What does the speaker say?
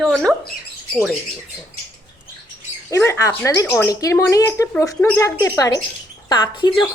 অন্ন করে দিয়েছে। এবার আপনাদের অনেকের মনেই একটা প্রশ্ন জাগতে পারে, পাখি যখন